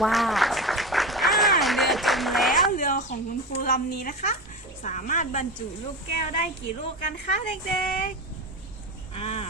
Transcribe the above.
เรือจมแล้วเรือของคุณครูลำนี้นะคะ สามารถบรรจุลูกแก้วได้กี่ลูกกันคะเด็กๆ